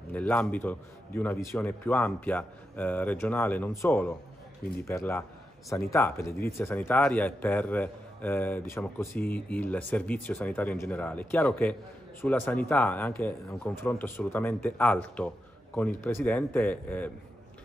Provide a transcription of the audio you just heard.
Nell'ambito di una visione più ampia regionale, non solo, quindi per la sanità, per l'edilizia sanitaria e per diciamo così, il servizio sanitario in generale. È chiaro che sulla sanità, anche un confronto assolutamente alto con il Presidente,